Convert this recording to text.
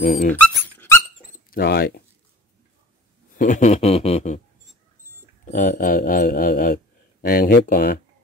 Rồi. Ăn hiếp con hả?